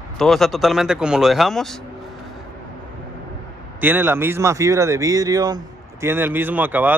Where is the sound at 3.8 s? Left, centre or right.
Centre.